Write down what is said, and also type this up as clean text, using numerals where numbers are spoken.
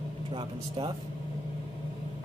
Dropping stuff.